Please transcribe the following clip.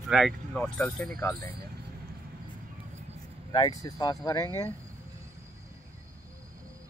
Right nostril से निकाल देंगे। राइट से श्वास भरेंगे।